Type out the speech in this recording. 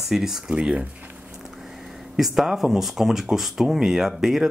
City Clear. Estávamos, como de costume, à beira